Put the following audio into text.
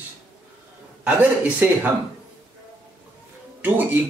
अगर इसे हम टू।